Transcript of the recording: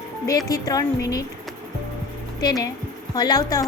2થી 3 minute તેને હલાવતા.